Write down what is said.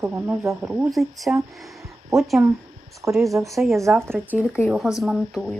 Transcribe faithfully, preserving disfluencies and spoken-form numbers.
Воно загрузиться. Потім, скоріш за все, я завтра тільки його змонтую.